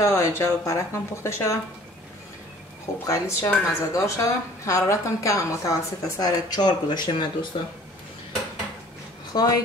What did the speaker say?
جو پرک هم پخته شوه، خوب غلیظ شوه، مزه‌دار شوه. حرارت هم کم متوسط سر 4 گذاشته من دوستا. خواهی.